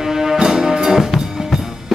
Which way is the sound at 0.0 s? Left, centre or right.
Centre.